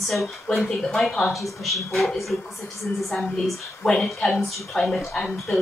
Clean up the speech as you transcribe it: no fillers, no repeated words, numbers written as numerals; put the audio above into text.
So one thing that my party is pushing for is local citizens' assemblies when it comes to climate and building.